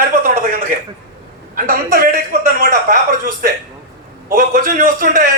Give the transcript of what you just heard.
కారిపోతుంటది కిందకి. అంటే అంత వేడెక్కిపోద్ది అనమాట ఆ పేపర్ చూస్తే. ఒక క్వశ్చన్ చూస్తుంటే.